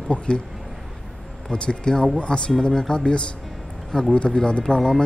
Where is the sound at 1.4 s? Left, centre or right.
Left.